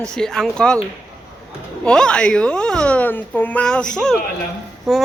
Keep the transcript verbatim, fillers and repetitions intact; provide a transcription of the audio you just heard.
Si Uncle. Oh, ayun. Pumasok. Alam.